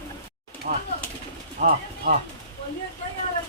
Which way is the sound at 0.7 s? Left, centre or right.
Right.